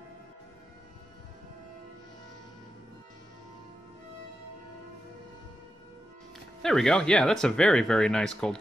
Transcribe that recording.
There we go. Yeah, that's a very, very nice gold